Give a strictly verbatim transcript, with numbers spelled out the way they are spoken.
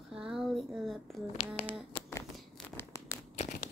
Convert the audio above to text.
Kali lah pula.